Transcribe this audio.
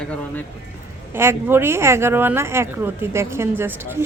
1 ভরি 11 আনা 1 রতি। দেখেন জাস্ট কি